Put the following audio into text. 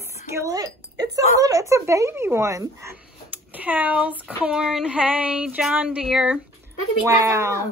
Skillet. It's a baby one. Cows, corn, hay, John Deere. Wow.